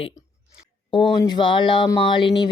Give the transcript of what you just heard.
Om Jwalamalini.